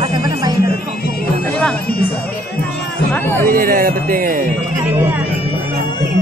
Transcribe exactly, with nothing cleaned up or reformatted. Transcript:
Ini dah penting eh.